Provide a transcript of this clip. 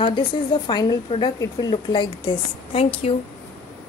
Now this is the final product. It will look like this. Thank you.